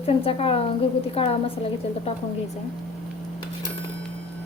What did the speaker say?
चमचा काळा घरगुती काळा मसाला घेतलेला तो टाकून घ्यायचा आहे.